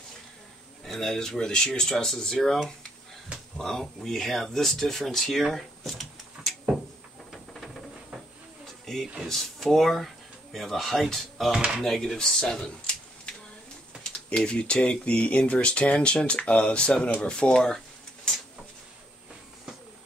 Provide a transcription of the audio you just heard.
And that is where the shear stress is 0. Well, we have this difference here. 8 is 4. We have a height of negative 7. If you take the inverse tangent of 7 over 4,